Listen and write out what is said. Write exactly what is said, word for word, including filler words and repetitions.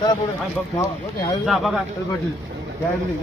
जा बघा.